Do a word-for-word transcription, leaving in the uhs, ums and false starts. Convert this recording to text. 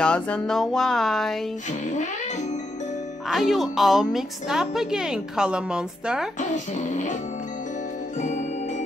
Doesn't know why. Are you all mixed up again, Color Monster?